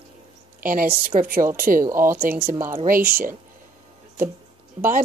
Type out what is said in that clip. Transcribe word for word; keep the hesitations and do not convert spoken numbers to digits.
And it's scriptural too, all things in moderation. The Bible